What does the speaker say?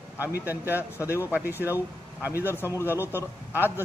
आम्ही त्यांच्या सदैव पाठीशी राहू. आम्ही जर समोर झालो तर आज.